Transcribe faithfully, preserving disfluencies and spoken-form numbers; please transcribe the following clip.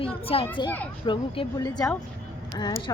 ইচ্ছা আছে প্রভুকে বলে যাও।